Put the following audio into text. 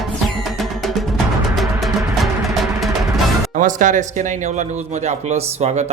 नमस्कार, SK9 Yeola न्यूजमध्ये आपलं स्वागत.